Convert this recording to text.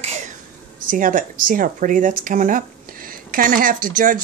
See how pretty that's coming up? Kind of have to judge.